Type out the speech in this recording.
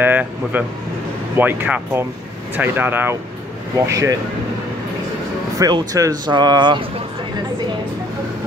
There with a white cap on. Take that out, wash it. Filters are.